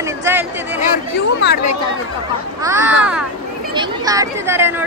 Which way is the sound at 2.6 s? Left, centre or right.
Centre.